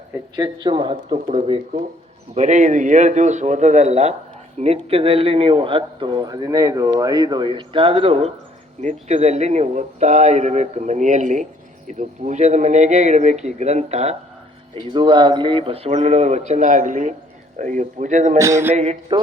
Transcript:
ಹೆಚ್ಚೆಚ್ಚು ಮಹತ್ವ ಕೊಡಬೇಕು. ಬರೀ ಇದು 7 ದಿವಸ ಓದೋದಲ್ಲ, ನಿತ್ಯದಲ್ಲಿ ನೀವು 10, 15, 5 ಎಷ್ಟಾದರೂ ನಿತ್ಯದಲ್ಲಿ ನೀವು ಓದ್ತಾ ಇರಬೇಕು. ಮನೆಯಲ್ಲಿ ಇದು ಪೂಜೆದ ಮನೆಗೆ ಇಡಬೇಕು ಈ ಗ್ರಂಥ. ಇದು ಆಗಲಿ, ಬಸವಣ್ಣನವರ ವಚನ ಆಗಲಿ, ಈ ಪೂಜೆದ ಮನೆಯಲ್ಲೇ ಇಟ್ಟು.